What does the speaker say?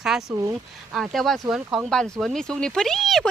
คาสูงแต่ว่าสวนของบ้านสวนมีสุขนี่พอดีพอ